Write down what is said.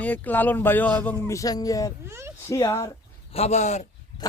লালন ভাইও এবং মিশাঙ্গের শিয়ার আবার।